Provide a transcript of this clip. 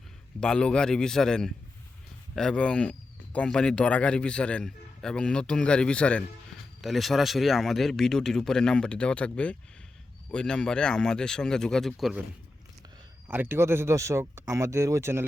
ভালো গাড়ি বিচারেন এবং কোম্পানির ধরা গাড়ি বিচারেন এবং নতুন গাড়ি বিচারেন, তাহলে সরাসরি আমাদের ভিডিওটির উপরে নাম্বারটি দেওয়া থাকবে, ওই নাম্বারে আমাদের সঙ্গে যোগাযোগ করবেন। আরেকটি কথা হচ্ছে দর্শক, আমাদের ওই চ্যানেলে।